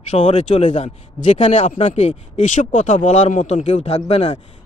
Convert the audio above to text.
শহরে চলে যান, যেখানে আপনাকে এইসব কথা বলার মতন কেউ থাকবে না।